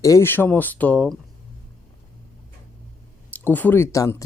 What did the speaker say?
এই সমস্ত কুফুরি তান্ত্রিক।